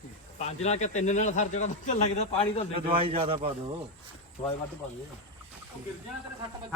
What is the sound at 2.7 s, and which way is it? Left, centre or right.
Speech, centre.